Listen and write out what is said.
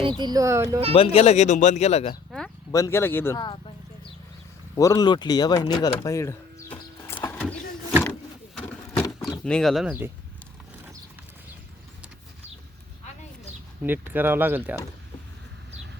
ती बंद केलं का इथून? बंद केलं का? हा? बंद केलं का इथून? हा, बंद केलं. वरून लोटली या बाई, निघालं पाहिड, निघालं ना ते. नीट करावं लागेल ते आता.